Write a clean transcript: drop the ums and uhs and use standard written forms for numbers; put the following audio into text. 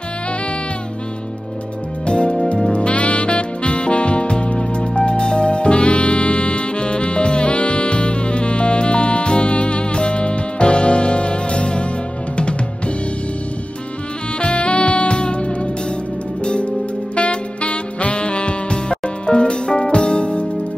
(no speech)